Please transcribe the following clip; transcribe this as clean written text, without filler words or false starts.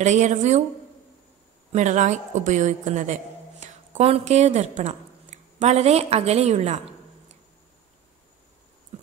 Rear view മിററായി ഉപയോഗിക്കുന്നത്. Concave ദർപ്പണം വളരെ അകലെയുള്ള.